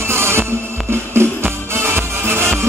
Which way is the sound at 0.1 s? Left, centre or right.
Right.